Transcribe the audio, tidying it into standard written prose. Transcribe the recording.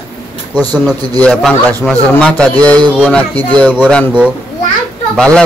কচুরনতি দিয়ে পাঙ্গাস মাছের মাথা দিয়ে না কি দিয়ে রানবো ভালো।